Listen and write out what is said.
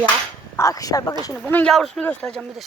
Ya. Arkadaşlar bakın şimdi bunun yavrusunu göstereceğim bir de.